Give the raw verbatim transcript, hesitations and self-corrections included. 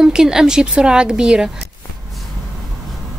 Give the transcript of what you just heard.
ممكن أمشي بسرعة كبيرة.